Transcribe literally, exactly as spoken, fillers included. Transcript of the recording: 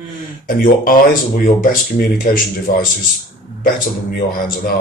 And your eyes will be your best communication devices, better than your hands and arms.